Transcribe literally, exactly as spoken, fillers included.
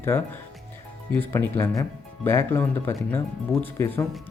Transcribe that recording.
Use பண்ணிக்கலாங்க. பேக்கில் வந்து பார்த்திங்கன்னா பூட் ஸ்பேஸும்.